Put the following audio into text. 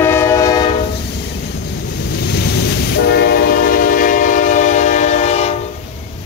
(no speech)